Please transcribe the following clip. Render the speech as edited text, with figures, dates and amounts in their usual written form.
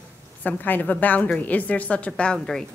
Some kind of a boundary. Is there such a boundary?